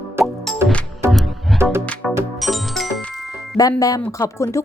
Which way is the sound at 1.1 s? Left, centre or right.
Centre.